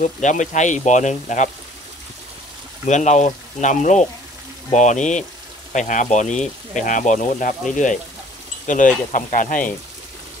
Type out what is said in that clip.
แล้วไม่ใช้อีกบ่อหนึ่งนะครับ เหมือนเรานำโรค บ่อนี้ไปหาบ่อนี้ไปหาบ่อโน้นนะครับเรื่อยๆ ก็เลยจะทำการให้